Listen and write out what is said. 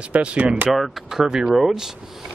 Especially on dark, curvy roads.